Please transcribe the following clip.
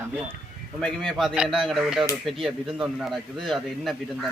உண்மைக்குமே பார்த்தீங்கன்னா எங்கள்கிட்ட விட்ட ஒரு பெரிய விருந்து ஒன்று நடக்குது. அது என்ன விருந்து?